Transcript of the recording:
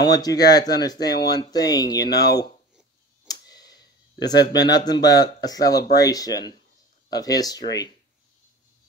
I want you guys to understand one thing, you know. This has been nothing but a celebration of history.